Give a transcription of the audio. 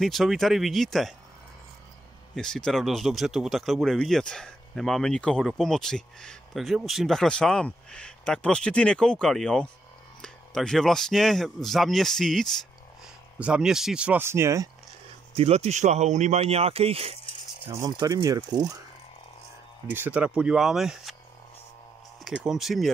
Co vy tady vidíte, jestli teda dost dobře to takhle bude vidět, nemáme nikoho do pomoci, takže musím takhle sám. Tak prostě ty nekoukali, jo. Takže vlastně za měsíc vlastně tyhle ty šlahouny mají nějakých, já mám tady měrku, když se teda podíváme ke konci měrky,